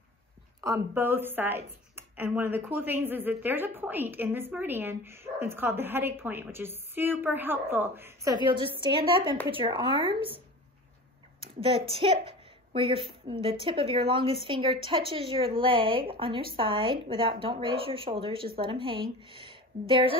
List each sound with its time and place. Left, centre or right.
0.6 s a woman's voice: centre
11.9 s a woman's voice: right